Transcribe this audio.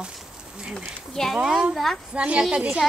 Jedan, dva, Znam ja kad ih